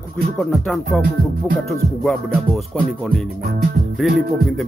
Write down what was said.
Kukizuka tuna turn power kukurupuka tuwezi kugwabu da boss. Kwani iko nini, man? Really hip hop in the